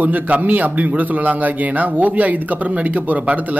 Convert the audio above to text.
கொஞ்சம் கம்மி அப்படின்னு கூட சொல்லலாங்க. ஏன்னா ஓவியா இதுக்கப்புறம் நடிக்க போற படத்துல